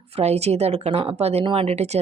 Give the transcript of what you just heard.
Fry ചെയ്തെടുക്കണം. അപ്പോൾ അതിന് വേണ്ടിയിട്ട്.